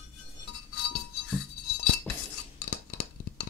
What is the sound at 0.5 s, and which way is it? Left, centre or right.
Music, left.